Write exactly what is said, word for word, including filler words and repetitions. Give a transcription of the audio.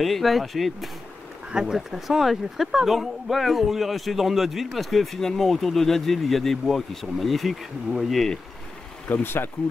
Bah, cracher. Bon, Ah, de toute façon, je le ferai pas. Donc, ouais, on est resté dans notre ville parce que finalement, autour de notre ville, il y a des bois qui sont magnifiques. Vous voyez, comme ça coule.